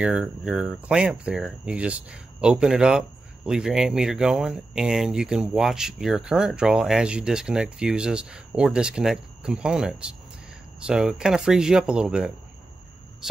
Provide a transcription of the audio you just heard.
Your clamp there. You just open it up, leave your ammeter going, and you can watch your current draw as you disconnect fuses or disconnect components. So it kind of frees you up a little bit.